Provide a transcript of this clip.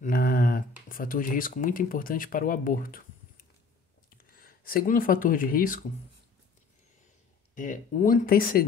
Um fator de risco muito importante para o aborto. Segundo fator de risco é o